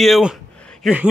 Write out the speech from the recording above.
You. You're